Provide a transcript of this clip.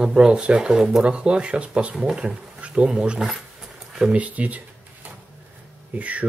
Набрал всякого барахла. Сейчас посмотрим, что можно поместить еще.